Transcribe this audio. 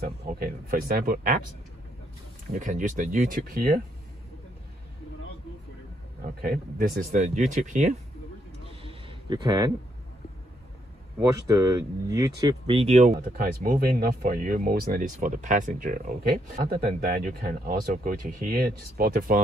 Okay, for example, apps. You can use the YouTube here. Okay, this is the YouTube here. You can watch the YouTube video. The car is moving, not for you, mostly it's for the passenger. Okay, other than that, you can also go to here, to Spotify.